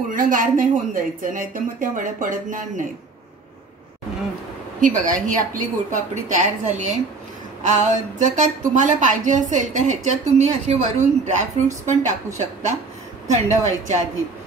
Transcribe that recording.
पूर्ण गार नाही होऊन जायचं, नाही तर मग त्या वड्या पडणार नाहीत. ही बघा, ही आपली गुळपापडी तयार झाली आहे. जर का तुम्हाला पाहिजे असेल तर ह्याच्यात तुम्ही असे वरून ड्रायफ्रुट्स पण टाकू शकता थंड व्हायच्या आधी.